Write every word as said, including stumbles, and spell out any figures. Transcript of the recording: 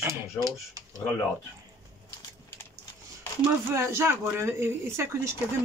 São Jorge, ralado. Uma vez, já agora, isso é coisas que eu.